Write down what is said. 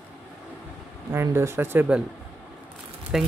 and stretchable. Thank.